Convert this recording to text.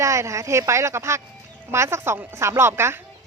ได้นะคะ เทไปแล้วก็พักประมาณสักสองสามรอบกะ